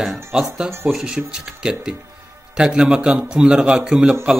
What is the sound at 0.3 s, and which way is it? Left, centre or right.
A man's voice, centre.